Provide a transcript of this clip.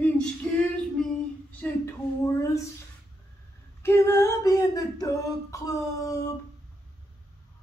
Excuse me, said Taurus. Can I be in the duck club?